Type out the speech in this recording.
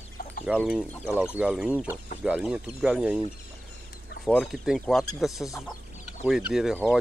Galo índio, olha lá os galos índios, as galinhas, tudo galinha índia. Fora que tem quatro dessas poedeiras.